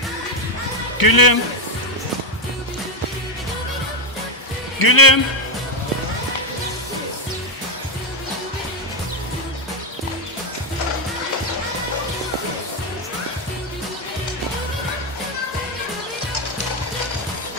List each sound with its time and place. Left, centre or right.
0.9 s speech: left
4.7 s speech: left